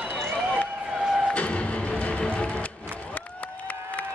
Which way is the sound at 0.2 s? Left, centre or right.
Centre.